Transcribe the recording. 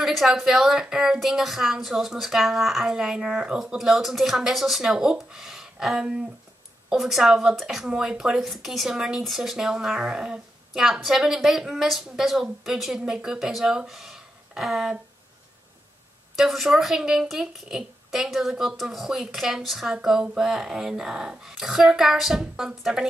Natuurlijk zou ik wel naar dingen gaan zoals mascara, eyeliner, oogpotlood, want die gaan best wel snel op. Of ik zou wat echt mooie producten kiezen, maar niet zo snel naar... Ja, ze hebben best wel budget make-up en zo. De verzorging denk ik. Ik denk dat ik wat een goede crèmes ga kopen en geurkaarsen. Want daar ben ik